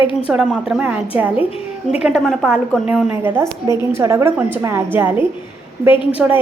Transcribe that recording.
Baking soda మాత్రమే add చేయాలి, ఎందుకంటే మన పాలు కొన్నే ఉన్నాయి కదా. బేకింగ్ సోడా కూడా కొంచెమే యాడ్ చేయాలి. Baking soda.